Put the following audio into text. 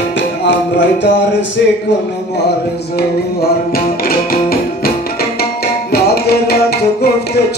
امرای تارسی کنم آرزو آرمان کنم. نادره تو گفته.